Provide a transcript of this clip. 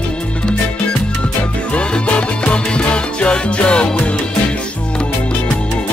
Have you heard about the coming of Jah Jah? Will be soon.